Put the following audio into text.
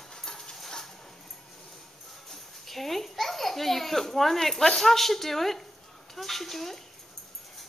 Okay. Yeah, you put one egg. Let Tasha do it. Tasha do it.